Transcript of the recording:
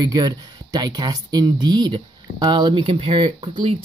Good diecast indeed. Let me compare it quickly.